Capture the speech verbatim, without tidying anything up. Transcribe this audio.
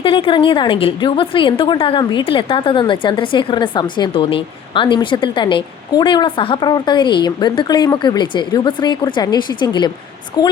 വീട്ടിലേക്കിറങ്ങിയതാണെങ്കിൽ രൂപശ്രീ എന്തുകൊണ്ടാകാം വീട്ടിലെത്താത്തതെന്ന് ചന്ദ്രശേഖറിന് സംശയം തോന്നി. ആ നിമിഷത്തിൽ തന്നെ കൂടെയുള്ള സഹപ്രവർത്തകരെയും ബന്ധുക്കളെയുമൊക്കെ വിളിച്ച് രൂപശ്രീയെക്കുറിച്ച് അന്വേഷിച്ചെങ്കിലും സ്കൂളിൽ.